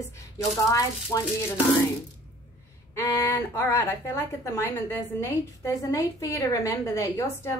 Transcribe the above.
Your guides want you to know. And all right, I feel like at the moment there's a need for you to remember that you're still